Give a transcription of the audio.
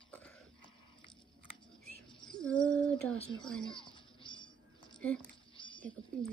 Da ist noch eine. Hä? Hier.